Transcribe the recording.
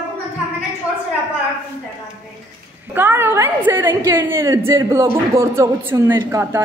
Ընդամենը 4 հրապարակում տեղադրենք։ Կարող են ձեր ընկերները ձեր բլոգում գործողություններ կատարել։